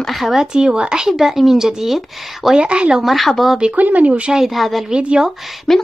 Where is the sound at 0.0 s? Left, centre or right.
Centre.